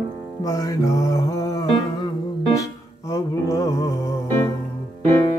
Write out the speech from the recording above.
Mine arms of love.